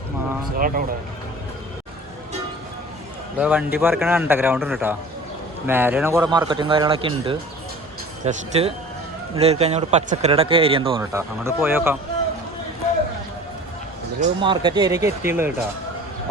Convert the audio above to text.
ഇവിടെ വണ്ടി പാർക്കണ അണ്ടർഗ്രൗണ്ട് ഉണ്ട് കേട്ടോ. മേലെയാണ് കുറേ മാർക്കറ്റും കാര്യങ്ങളൊക്കെ ഉണ്ട്. ജസ്റ്റ് ഇവിടെ കഴിഞ്ഞാൽ ഇവിടെ പച്ചക്കറിയുടെ ഒക്കെ ഏരിയ തോന്നുന്നു കേട്ടോ. അങ്ങോട്ട് പോയോക്കാം. ഇതൊരു മാർക്കറ്റ് ഏരിയക്ക് എത്തിയുള്ളത് കേട്ടോ.